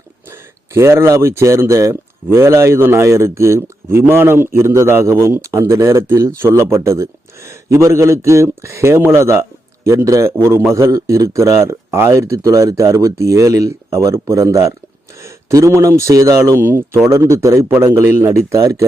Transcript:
கேரளாவைச் சேர்ந்த வேலாயுத நாயருக்கு விமானம் இருந்ததாகவும் அந்த நேரத்தில் சொல்லப்பட்டது. இவர்களுக்கு ஹேமலதா என்ற ஒரு மகள் இருக்கிறார். 1967 அவர் பிறந்தார். திருமணம் செய்தாலும் தொடர்ந்து திரைப்படங்களில் நடித்தார்.